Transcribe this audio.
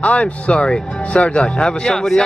I'm sorry, Sardash. I have somebody